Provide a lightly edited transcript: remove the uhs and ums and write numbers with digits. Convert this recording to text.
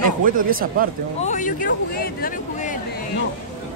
El juguete todavía es aparte, ¿no? Oh, yo quiero juguete, dame un juguete. No.